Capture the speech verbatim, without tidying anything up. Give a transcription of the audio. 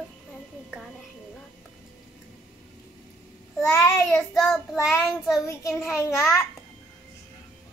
We gotta hang up. Play, you're still playing so we can hang up?